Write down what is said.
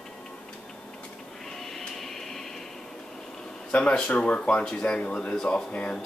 So I'm not sure where Quan Chi's amulet is offhand.